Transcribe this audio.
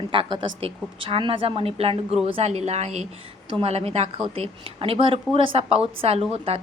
टाकत असते. खूप छान माझा मनी प्लांट ग्रो झालेला आहे, तुम्हाला मी दाखवते. आणि भरपूर असा पाऊस चालू होता.